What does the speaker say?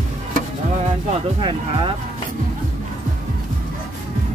แล้วงานก่อนทุกแผ่นครับ